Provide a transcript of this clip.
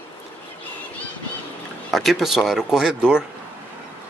Aqui, pessoal, era o corredor.